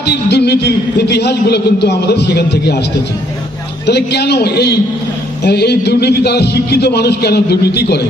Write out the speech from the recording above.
দুর্নীতির ইতিহাসগুলো কিন্তু আমাদের সেখান থেকে আসতেছে। তাহলে কেন এই দুর্নীতি, তারা শিক্ষিত মানুষ কেন দুর্নীতি করে?